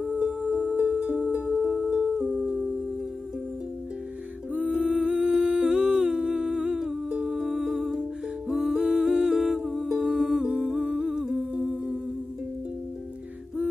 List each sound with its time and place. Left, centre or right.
0.0 s music: right
1.4 s music: centre
4.5 s music: right
4.9 s humming: right
7.2 s music: centre
9.9 s humming: centre